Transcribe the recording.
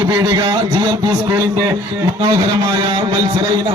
പീടിക GLP സ്കൂളിന്റെ മനോഹരമായ മത്സര ഇനം.